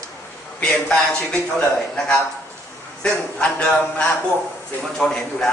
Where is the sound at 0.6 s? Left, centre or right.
Centre.